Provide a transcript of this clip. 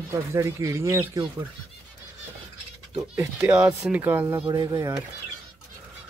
काफ़ी सारी कीड़ियाँ हैं इसके ऊपर, तो एहतियात से निकालना पड़ेगा यार।